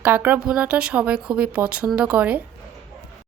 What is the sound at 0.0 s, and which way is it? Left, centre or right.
Speech, right.